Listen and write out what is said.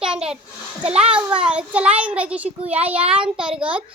Standard. चला चला इंग्रजी शिकूया या अंतर्गत.